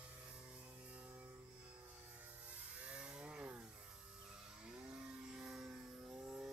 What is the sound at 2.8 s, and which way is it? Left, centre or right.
Chainsaw, centre.